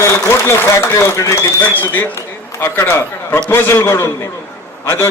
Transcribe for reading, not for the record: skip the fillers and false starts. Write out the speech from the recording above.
కోట్ల ఫ్యాక్టరీ ఒకటి defence the అక్కడ ప్రపోజల్ కూడా ఉంది. అది.